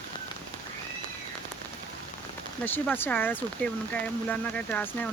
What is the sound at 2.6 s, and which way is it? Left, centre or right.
Speech, centre.